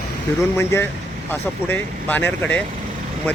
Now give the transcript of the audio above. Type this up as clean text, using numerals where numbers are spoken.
फिरून म्हणजे असं पुढे बाणेरकडे.